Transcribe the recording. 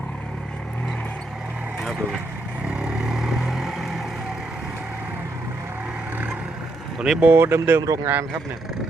ครับดู ตัวนี้โบเดิมๆโรงงานครับเนี่ย